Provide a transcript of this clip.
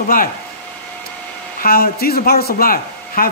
This power supply have.